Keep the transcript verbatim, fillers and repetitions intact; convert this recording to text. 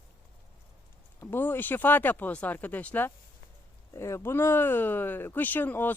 Bu şifa deposu arkadaşlar. Bunu kışın olsun.